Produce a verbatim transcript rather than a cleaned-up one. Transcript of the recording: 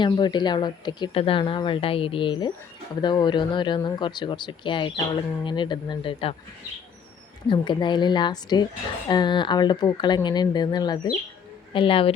ഞാൻ പോയിട്ടില്ല, അവൾ ഒറ്റയ്ക്ക് ഇട്ടതാണ് അവളുടെ ഐഡിയയിൽ. അപ്പോൾ ഇത് ഓരോന്നും ഓരോന്നും കുറച്ച് കുറച്ചൊക്കെ ആയിട്ട് അവളിങ്ങനെ ഇടുന്നുണ്ട് കേട്ടോ. നമുക്കെന്തായാലും ലാസ്റ്റ് അവളുടെ പൂക്കൾ എങ്ങനെ ഉണ്ട് എന്നുള്ളത് എല്ലാവരും.